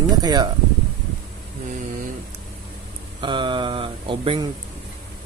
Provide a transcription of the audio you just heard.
Kayak obeng.